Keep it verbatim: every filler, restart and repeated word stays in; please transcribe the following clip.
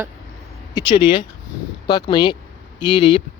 İçeriye bakmayı yeğleyip.